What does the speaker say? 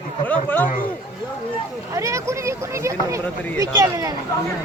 अरे 19 19 19 विचारलं नाही.